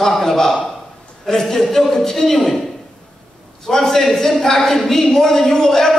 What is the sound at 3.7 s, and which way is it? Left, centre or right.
Speech, centre.